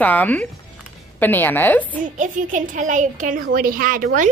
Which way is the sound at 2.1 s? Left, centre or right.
Right.